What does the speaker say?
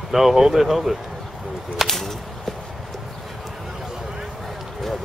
No, hold it, hold it.